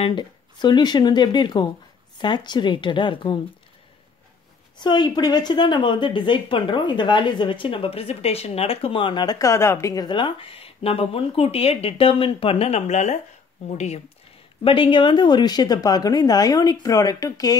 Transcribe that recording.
And solution வந்து எப்படி இருக்கும்? சேச்சுரேட்டடாக இருக்கும். ஸோ இப்படி வச்சு தான் நம்ம வந்து டிசைட் பண்ணுறோம். இந்த வேல்யூஸை வச்சு நம்ம ப்ரிசிபிடேஷன் நடக்குமா நடக்காதா அப்படிங்கிறதெல்லாம் நம்ம முன்கூட்டியே டிட்டர்மின் பண்ண நம்மளால் முடியும். பட் இங்கே வந்து ஒரு விஷயத்தை பார்க்கணும். இந்த அயோனிக் ப்ராடக்ட்டும் கே.